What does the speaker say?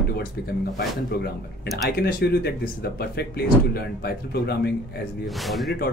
Towards becoming a Python programmer. And I can assure you that this is the perfect place to learn Python programming, as we have already taught.